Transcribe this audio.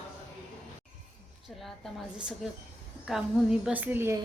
चला, आता माझे सगळं काम होऊन मी बसलेली आहे.